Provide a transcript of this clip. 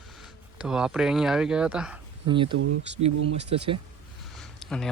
તો આપણે અહીંયા આવી ગયા હતા. અહીંયા તો વૃક્ષ બી બહુ મસ્ત છે અને.